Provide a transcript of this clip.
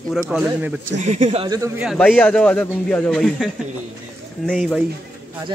पूरा कॉलेज में बच्चे। आ जाओ तुम भी। भाई आ जाओ, आ जाओ, तुम भी आ जाओ भाई। नहीं भाई।